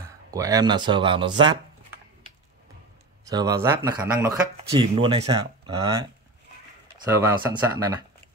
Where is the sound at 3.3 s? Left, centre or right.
Centre.